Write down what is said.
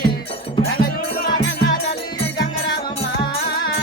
గంగ చూడు మా కన్నా తల్లి గంగరామమ్మ.